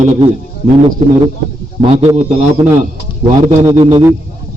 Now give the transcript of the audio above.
నీళ్ళు ఇస్తున్నారు. మాకేమో తలాపున వార్దా నది ఉన్నది.